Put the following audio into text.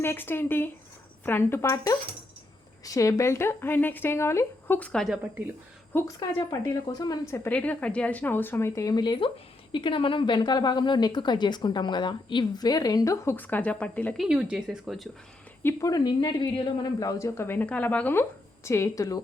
Next ఏంటి? Front part, shape belt and next ఏం కావాలి? హుక్స్ కాజా పట్టీలు. హుక్స్ కాజా పట్టీల కోసం మనం సెపరేట్గా కట్ చేయాల్సిన అవసరం అయితే ఏమీ లేదు. ఇక్కడ మనం వెనకాల భాగంలో నెక్ కట్ చేసుకుంటాం కదా, ఇవే రెండు హుక్స్ కాజా పట్టీలకి యూజ్ చేసేసుకోవచ్చు. ఇప్పుడు నిన్నటి వీడియోలో మనం బ్లౌజ్ యొక్క వెనకాల భాగము, చేతులు.